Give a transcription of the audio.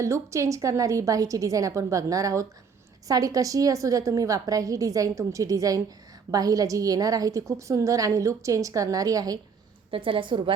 Look change करणारी बाहीची design आपण बघणार आहोत. साडी कशीही असू द्या, तुम्ही वापरा ही डिझाईन. तुमची डिझाईन बाहीला जी येणार आहे ती खूप सुंदर आणि लुक चेंज करणारी आहे. तर चला सुरुवात.